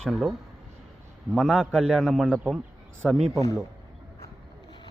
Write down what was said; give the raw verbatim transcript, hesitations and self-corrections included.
లో మనా కళ్యాణ మండపం సమీపంలో.